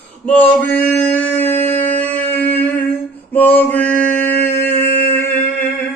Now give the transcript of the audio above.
Ma vie, ma vie.